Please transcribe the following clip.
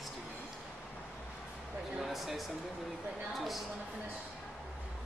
Student. Do you Right now? want to say something really Right now, or you want to finish?